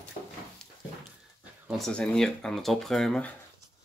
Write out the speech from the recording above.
Want ze zijn hier aan het opruimen.